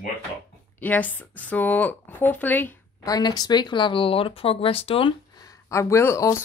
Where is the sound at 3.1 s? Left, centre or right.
Left.